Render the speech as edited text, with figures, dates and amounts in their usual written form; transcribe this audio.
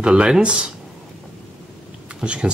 The lens, as you can